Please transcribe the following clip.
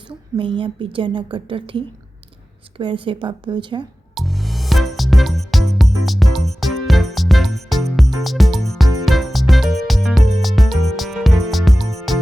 મેં અહીંયા પિઝાના કટરથી square shape આપ્યો છે.